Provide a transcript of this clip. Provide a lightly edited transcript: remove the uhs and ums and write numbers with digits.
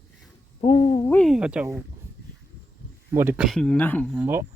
โอ้ย เขาเจ้าบ่ได้เปล่งน้ำบ่